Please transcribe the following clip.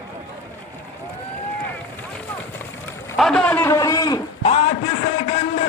अगाली गोळी 8 सेकंद.